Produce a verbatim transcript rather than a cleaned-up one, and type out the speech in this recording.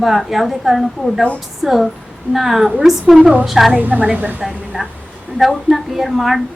ಯಾವುದೇ ಕಾರಣಕ್ಕೂ ಡೌಟ್ಸ್ನ ಉಳಿಸ್ಕೊಂಡು ಶಾಲೆಯಿಂದ ಮನೆಗೆ ಬರ್ತಾ ಇರಲಿಲ್ಲ. ಡೌಟ್ನ ಕ್ಲಿಯರ್ ಮಾಡಿ.